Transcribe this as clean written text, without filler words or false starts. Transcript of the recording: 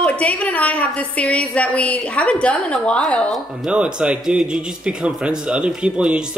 David and I have this series that we haven't done in a while. Oh, no, it's like, dude, you just become friends with other people and you just